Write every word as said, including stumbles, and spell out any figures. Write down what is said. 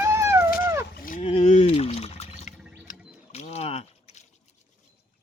Uy. Ah.